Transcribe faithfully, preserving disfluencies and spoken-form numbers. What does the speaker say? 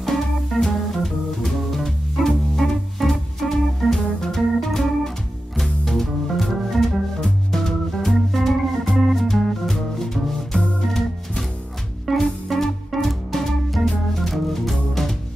(no speech)